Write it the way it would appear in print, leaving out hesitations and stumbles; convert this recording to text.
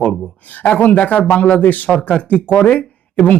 পড়ব। এখন দেখার বাংলাদেশ সরকার কি করে এবং